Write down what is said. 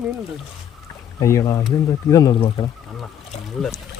അയ്യോടാ, ഇതെന്താ? ഇതൊന്നും നോക്കണം.